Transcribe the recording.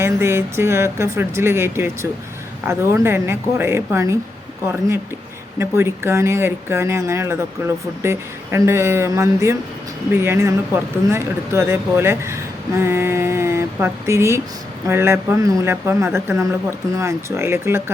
തേച്ച് ഒക്കെ ഫ്രിഡ്ജിൽ കയറ്റി വെച്ചു. അതുകൊണ്ട് തന്നെ കുറേ പണി കുറഞ്ഞിട്ടി. പിന്നെ പൊരിക്കാൻ കരിക്കാൻ അങ്ങനെയുള്ളതൊക്കെ ഉള്ളൂ. ഫുഡ് രണ്ട് മന്തിയും ബിരിയാണി നമ്മൾ പുറത്തുനിന്ന് എടുത്തു. അതേപോലെ പത്തിരി, വെള്ളയപ്പം, നൂലപ്പം അതൊക്കെ നമ്മൾ പുറത്തുനിന്ന് വാങ്ങിച്ചു. അതിലേക്കുള്ള.